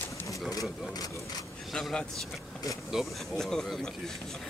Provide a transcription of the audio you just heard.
Dobro. Navratit ćemo. Dobro, ovo je veliki.